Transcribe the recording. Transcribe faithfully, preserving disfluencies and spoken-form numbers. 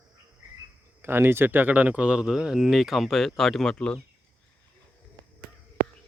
కానీ ఈ చెట్టు ఎక్కడానికి కుదరదు, అన్నీ కంపే తాటి మట్టలు.